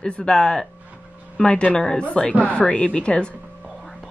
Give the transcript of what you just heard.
Is that my dinner is like free because horrible.